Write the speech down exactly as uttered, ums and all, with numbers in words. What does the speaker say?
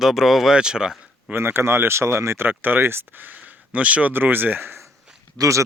Доброго вечора. Ви на каналі Шалений Тракторист. Ну що, друзі, дуже